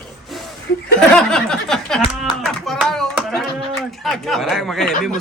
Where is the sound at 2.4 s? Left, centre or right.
Centre.